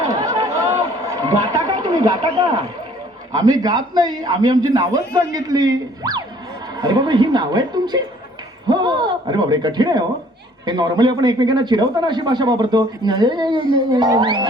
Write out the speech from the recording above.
गाता का तुम्ही? गाता का? आम्ही गात नाही, आम्ही आमची नावच सांगितली. अरे बाबा, ही नाव आहेत तुमची? हो. अरे बापरे, कठीण आहे हो हे. नॉर्मली आपण एकमेकांना चिडवताना अशी भाषा वापरतो.